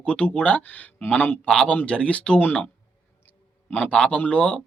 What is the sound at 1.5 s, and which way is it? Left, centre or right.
Speech, left.